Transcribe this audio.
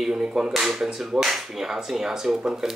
Unicorn का ये pencil box, इसको यहाँ से ओपन कर।